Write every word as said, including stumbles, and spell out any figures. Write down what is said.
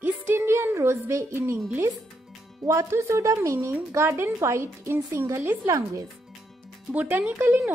East Indian Rosebay in English, Wathusoda meaning garden white in Sinhalese language. Botanically.